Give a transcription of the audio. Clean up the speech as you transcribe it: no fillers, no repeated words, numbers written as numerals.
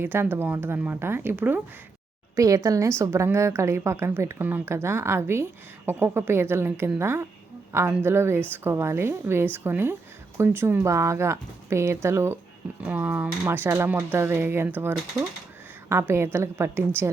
అంత బాగుంటుంది అనమాట. ఇప్పుడు పీతల్ని శుభ్రంగా కడిగి పక్కన పెట్టుకున్నాం కదా, అవి ఒక్కొక్క పీతలని కింద అందులో వేసుకోవాలి. వేసుకొని కొంచెం బాగా పీతలు మసాలా ముద్ద వేగేంత వరకు ఆ పీతలకు పట్టించే.